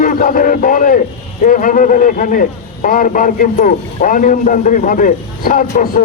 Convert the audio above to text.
কাদেরের বলে এই হযরত আলী এখানে বারবার কিন্তু অনিয়মতান্ত্রিক ভাবে 7 বছর।